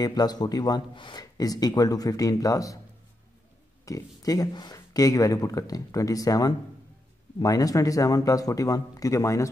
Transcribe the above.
Plus 41 is equal to 15 plus k, ठीक है। के की वैल्यू पुट करते हैं, 27 minus 27 plus 41, क्योंकि माइनस।